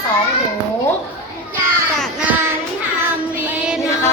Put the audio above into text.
สองหู จากนั้นทำเมนู